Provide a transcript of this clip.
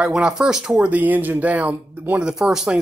When I first tore the engine down, one of the first things